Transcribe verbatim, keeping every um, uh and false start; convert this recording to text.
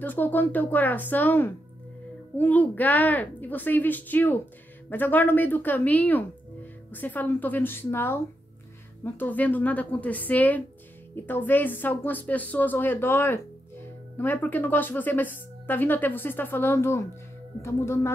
Deus colocou no teu coração um lugar e você investiu. Mas agora no meio do caminho, você fala, não estou vendo sinal, não estou vendo nada acontecer. E talvez algumas pessoas ao redor, não é porque não gosto de você, mas está vindo até você, está falando, não está mudando nada.